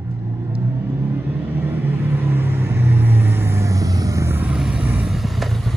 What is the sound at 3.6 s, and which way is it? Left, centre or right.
Vehicle, right.